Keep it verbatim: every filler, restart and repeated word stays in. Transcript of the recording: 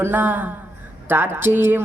না, তার চেয়ে।